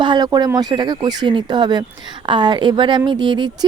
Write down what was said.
ভালো করে মশলাটাকে কষিয়ে নিতে হবে। আর এবারে আমি দিয়ে দিচ্ছি।